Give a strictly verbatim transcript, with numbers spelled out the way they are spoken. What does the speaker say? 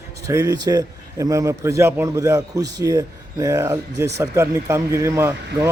થઈ રહી છે. એમાં અમે પ્રજા પણ બધા ખુશ છીએ ને આ જે સરકારની કામગીરીમાં ઘણો.